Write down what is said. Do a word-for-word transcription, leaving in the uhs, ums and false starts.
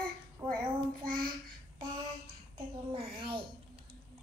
Của ba ba từ mày.